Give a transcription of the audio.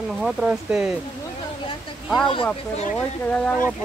Nosotros agua, pero hoy que ya hay agua.